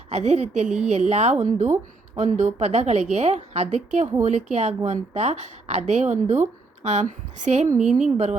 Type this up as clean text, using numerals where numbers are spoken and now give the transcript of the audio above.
ಅದೇ ರೀತಿಯಲ್ಲಿ ಈ ಎಲ್ಲ ಒಂದು ಪದಗಳಿಗೆ ಅದಕ್ಕೆ ಹೋಲಿಕೆ ಆಗುವಂಥ ಅದೇ ಒಂದು ಸೇಮ್ ಮೀನಿಂಗ್ ಬರುವ.